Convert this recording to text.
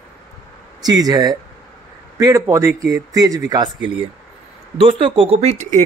चीज़ है पेड़ पौधे के तेज विकास के लिए। दोस्तों, कोकोपीट एक